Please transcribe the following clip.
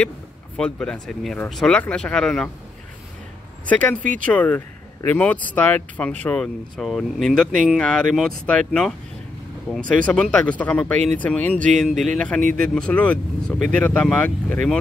Fold po ang side mirror. So lock na siya karon, no. Second feature, remote start function. So nindot ning remote start, no. Kung sayo sa buntag gusto ka magpainit sa imong engine, dili na ka needed mosulod. So pwede ra ta mag remote.